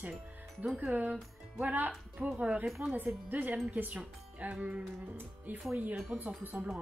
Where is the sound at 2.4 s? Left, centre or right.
Right.